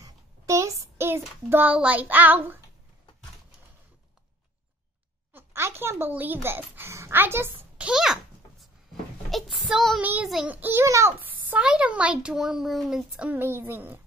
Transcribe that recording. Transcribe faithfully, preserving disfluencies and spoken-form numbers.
This is the life. Ow. I can't believe this. I just can't. It's so amazing. Even outside of my dorm room, it's amazing.